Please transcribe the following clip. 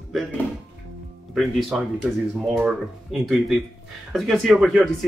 Let me bring this one because it's more intuitive. As you can see over here, this